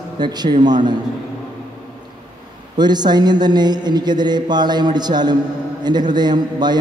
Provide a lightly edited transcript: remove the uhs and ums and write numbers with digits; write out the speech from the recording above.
രക്ഷയുമാണ്. ഒരു സൈന്യം തന്നെ എനിക്കെതിരെ പാളയമടിച്ചാലും എന്റെ ഹൃദയം ഭയം.